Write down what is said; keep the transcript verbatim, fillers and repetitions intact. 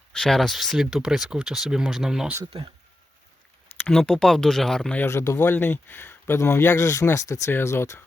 Ще раз вслід доприскувача собі можна вносити. Ну, попав дуже гарно, я вже довольний. Подумав, як же ж внести цей азот.